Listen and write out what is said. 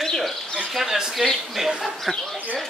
You can escape me. Okay?